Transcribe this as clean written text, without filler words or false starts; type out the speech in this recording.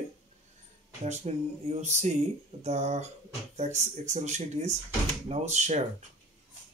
That's mean you see the Excel sheet is now shared.